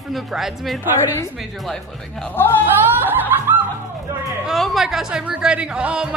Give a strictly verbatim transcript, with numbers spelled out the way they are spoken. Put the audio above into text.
From the bridesmaid party. I just made your life living hell. Oh! Oh my gosh, I'm regretting all my